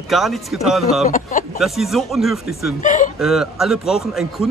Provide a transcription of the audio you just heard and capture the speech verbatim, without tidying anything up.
Gar nichts getan haben. Dass sie so unhöflich sind. Äh, alle brauchen einen Kunden.